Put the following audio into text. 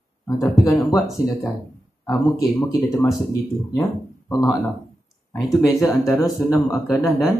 Tapi kalau nak buat silakan. Mungkin dia termasuk gitu, ya. Allah a'lam. Itu beza antara sunnah muakkadah dan